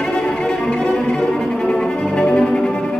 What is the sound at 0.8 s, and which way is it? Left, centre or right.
Cello, centre.